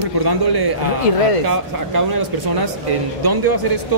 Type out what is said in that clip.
Recordándole a cada una de las personas en dónde va a ser esto.